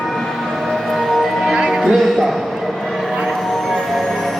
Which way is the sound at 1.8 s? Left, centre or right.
Centre.